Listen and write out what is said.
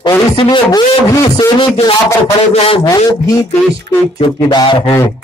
और इसलिए वो भी सैनिक जो वहां पर खड़े हुए हैं वो भी देश के चौकीदार हैं।